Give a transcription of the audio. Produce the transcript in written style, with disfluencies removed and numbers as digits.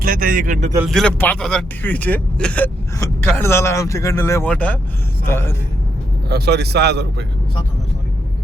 त्याच्याकडनं त्याला दिले 5000 टीव्हीचे. कांड झाला आमच्याकडनं लय मोठा. सॉरी, 6000 रुपये. 7000, सॉरी.